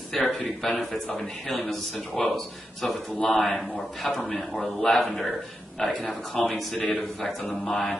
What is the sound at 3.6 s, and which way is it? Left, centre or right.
A man's voice, centre.